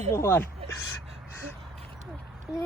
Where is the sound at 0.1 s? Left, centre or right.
Centre.